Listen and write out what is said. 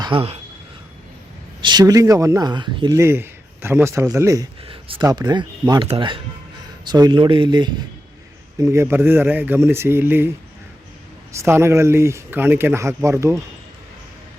ಶಿವಲಿಂಗವನ್ನು ಇಲ್ಲಿ ಧರ್ಮಸ್ಥಳದಲ್ಲಿ ಸ್ಥಾಪನೆ ಮಾಡ್ತಾರೆ. ಸೊ ಇಲ್ಲಿ ನೋಡಿ, ಇಲ್ಲಿ ನಿಮಗೆ ಬರೆದಿದ್ದಾರೆ, ಗಮನಿಸಿ. ಇಲ್ಲಿ ಸ್ಥಾನಗಳಲ್ಲಿ ಕಾಣಿಕೆಯನ್ನು ಹಾಕಬಾರ್ದು.